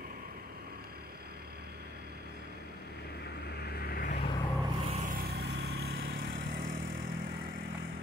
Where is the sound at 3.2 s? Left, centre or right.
Left.